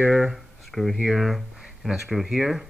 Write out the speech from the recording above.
Here, screw here, and a screw here.